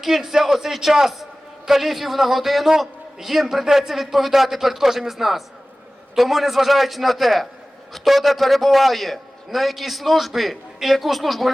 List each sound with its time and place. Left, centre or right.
0.0 s a man's voice: centre